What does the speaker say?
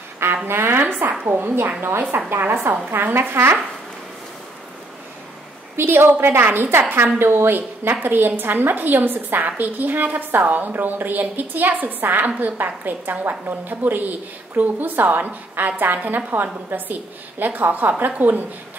อาบน้ำสระผมอย่างน้อยสัปดาห์ละ2 ครั้งนะคะ วิดีโอกระดาษนี้จัดทำโดยนักเรียนชั้นมัธยมศึกษาปีที่ 5/2 โรงเรียนพิชยศึกษาอำเภอปากเกร็ดจังหวัดนนทบุรี ครูผู้สอนอาจารย์ธนพรบุญประสิทธิ์ และขอขอบพระคุณ